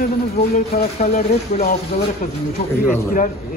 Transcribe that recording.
Oynadığınız rolleri, karakterler hep böyle hafızalara kazınıyor. Çok büyük etkiler.